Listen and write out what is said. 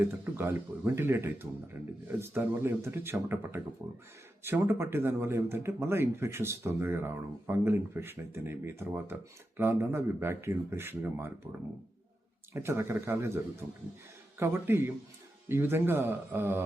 తట్టు గాలి వెంటిలేట్ అవుతూ ఉండాలండి. దానివల్ల ఏమిటంటే చెమట పట్టకపోవడం, చెమట పట్టే దానివల్ల ఏమిటంటే మళ్ళీ ఇన్ఫెక్షన్స్ తొందరగా రావడం, ఫంగల్ ఇన్ఫెక్షన్ అయితేనేమి, తర్వాత రాను రాను అవి బ్యాక్టీరియల్ ఇన్ఫెక్షన్గా మారిపోవడము, ఇట్లా రకరకాలుగా జరుగుతుంటుంది. కాబట్టి ఈ విధంగా.